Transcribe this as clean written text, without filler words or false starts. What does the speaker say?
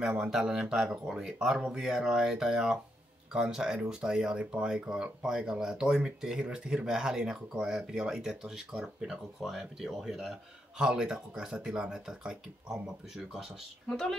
Nimenomaan tällainen päivä, kun oli arvovieraita ja kansanedustajia oli paikalla ja toimittiin hirveästi, hirveä hälinä koko ajan ja piti olla itse tosi skarppina koko ajan ja piti ohjata ja hallita koko ajan sitä tilannetta, että kaikki homma pysyy kasassa. Mutta oli.